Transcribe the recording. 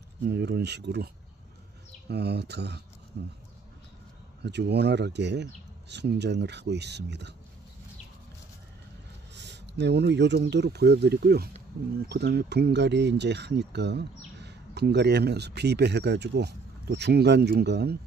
이런 식으로 다 아주 원활하게 성장을 하고 있습니다. 네, 오늘 이 정도로 보여드리고요. 그 다음에 분갈이 이제 하니까 분갈이 하면서 비배해 가지고 또 중간중간.